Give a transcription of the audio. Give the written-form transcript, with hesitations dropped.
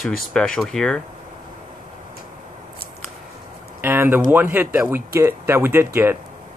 Too special here. And the one hit that we did get.